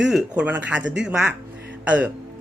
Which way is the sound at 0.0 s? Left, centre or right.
Centre.